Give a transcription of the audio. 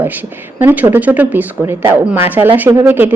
মানে ছোট ছোট পিস করে। তা মাছআলা সেভাবে কেটে।